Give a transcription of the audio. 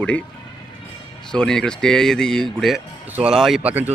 గుడి. సో నేను ఇక్కడ స్టే అయ్యేది ఈ గుడే. సో అలా ఈ పక్కన.